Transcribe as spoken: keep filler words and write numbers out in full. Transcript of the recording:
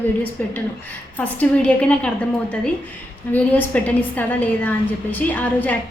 Videos పెట్టను. First వీడియోకే నాకు అర్థమవుతుంది వీడియోస్ పెట్టనిస్తాడా లేదా అని చెప్పేసి. ఆ రోజు.